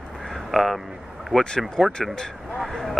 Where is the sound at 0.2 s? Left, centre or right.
Centre.